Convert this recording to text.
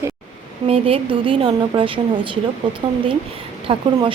মেয়েদের দুদিন অন্নপ্রাশন হয়েছিল। প্রথম দিন ঠাকুর।